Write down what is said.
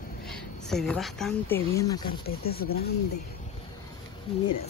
Se ve bastante bien, la carpeta es grande. Miren,